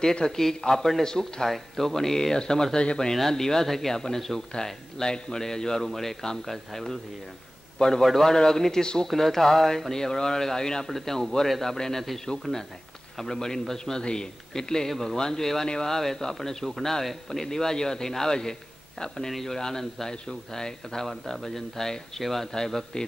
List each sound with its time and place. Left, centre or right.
0.0 s a man's voice: centre
13.2 s a man's voice: centre